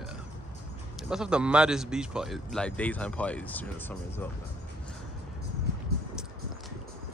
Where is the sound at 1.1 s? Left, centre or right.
Centre.